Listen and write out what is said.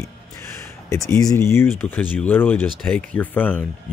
It's easy to use because you literally just take your phone,